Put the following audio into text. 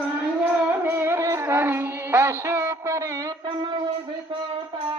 मेरे करी। पशु परे तम।